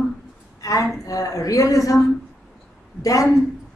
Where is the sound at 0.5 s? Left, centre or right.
Left.